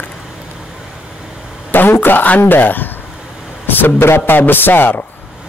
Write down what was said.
Tahukah Anda seberapa besar